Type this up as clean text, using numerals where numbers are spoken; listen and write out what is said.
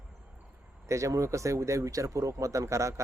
त्याच्यामुळे कसं आहे, उद्या विचारपूर्वक मतदान करा.